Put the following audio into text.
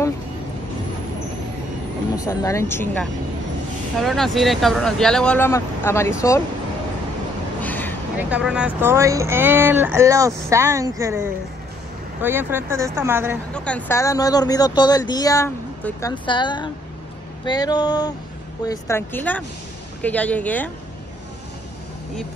Vamos a andar en chinga. Cabronas, miren, cabronas, ya le voy a hablar a Marisol. Miren, cabronas, estoy en Los Ángeles. Estoy enfrente de esta madre. Ando cansada, no he dormido todo el día. Estoy cansada, pero pues tranquila, porque ya llegué. Y